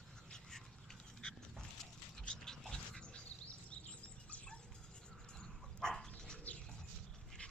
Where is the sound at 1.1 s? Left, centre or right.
Centre.